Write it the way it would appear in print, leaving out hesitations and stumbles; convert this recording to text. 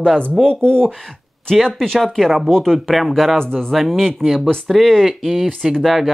Сбоку. Те отпечатки работают прям гораздо заметнее, быстрее и всегда.